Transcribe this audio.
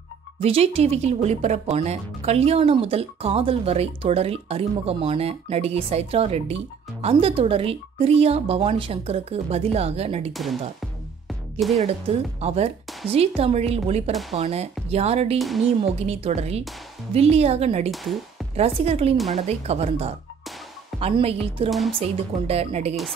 விஜய் டிவியில் ஒளிபரப்பான கல்யாணம் முதல் காதல் வரை தொடரில் அறிமுகமான நடிகை சைத்ரா ரெட்டி அந்த தொடரில் பிரியா பவானி சங்கருக்கு பதிலாக நடித்திருந்தார். இதையடுத்து அவர் ஜீ தமிழில் ஒளிபரப்பான யாரடி நீ மோகினி தொடரில் வில்லியாக நடித்து ரசிகர்களின் மனதை கவர்ந்தார். அண்மையில் திருமணம் செய்து கொண்ட நடிகை.